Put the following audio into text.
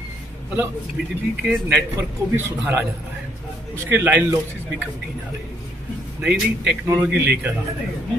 मतलब बिजली के नेटवर्क को भी सुधारा जा रहा है, उसके लाइन लॉसेस भी कम की जा रही है, नई नई टेक्नोलॉजी लेकर आ रहे हैं।